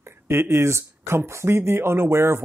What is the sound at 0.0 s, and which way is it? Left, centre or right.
Speech, right.